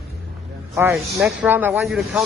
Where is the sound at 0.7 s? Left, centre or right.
Centre.